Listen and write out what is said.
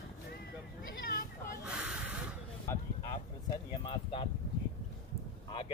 አፍርሰን የማጽዳት እንጂ።